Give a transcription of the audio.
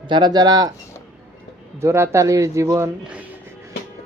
যারা যারা জোড়াতালির জীবন।